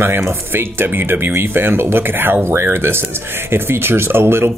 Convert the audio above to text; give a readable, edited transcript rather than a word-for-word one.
I am a fake WWE fan, but look at how rare this is. It features a little